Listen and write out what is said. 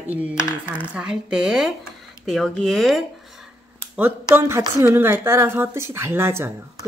1, 2, 3, 4 할 때 여기에 어떤 받침이 오는가에 따라서 뜻이 달라져요.